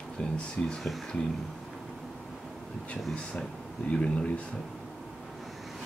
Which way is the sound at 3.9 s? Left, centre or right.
Left.